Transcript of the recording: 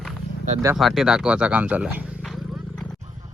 सध्या फाटी दाखवायचा काम चालू आहे.